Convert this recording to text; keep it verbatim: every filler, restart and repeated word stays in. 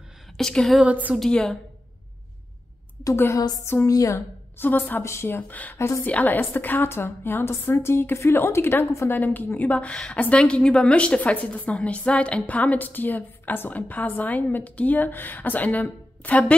Ich gehöre zu dir. Du gehörst zu mir. Sowas habe ich hier, weil das ist die allererste Karte, ja, das sind die Gefühle und die Gedanken von deinem Gegenüber. Also dein Gegenüber möchte, falls ihr das noch nicht seid, ein Paar mit dir, also ein Paar sein mit dir, also eine Verbindung.